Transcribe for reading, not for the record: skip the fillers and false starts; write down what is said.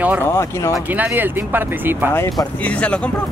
No, aquí no. Aquí nadie del team participa. Nadie participa. ¿Y si se lo compro?